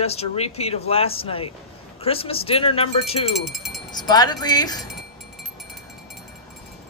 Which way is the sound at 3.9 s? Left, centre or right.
Centre.